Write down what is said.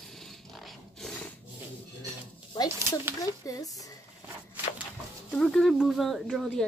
Like something like this. Then we're gonna move out and draw the